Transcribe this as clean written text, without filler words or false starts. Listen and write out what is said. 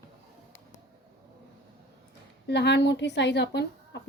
लहान मोठी साईज आपण.